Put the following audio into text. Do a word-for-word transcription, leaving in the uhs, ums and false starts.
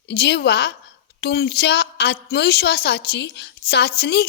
जेव्हा तुमच्या आत्मविश्वासाची चाचणी.